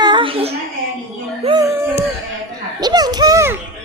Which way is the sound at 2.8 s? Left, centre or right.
Centre.